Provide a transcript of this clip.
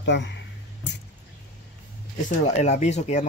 Ese es el aviso que ya no.